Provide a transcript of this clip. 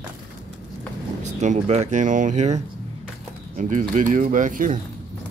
Stumble back in on here and do the video back here.